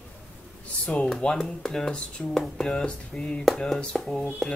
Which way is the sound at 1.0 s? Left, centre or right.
Centre.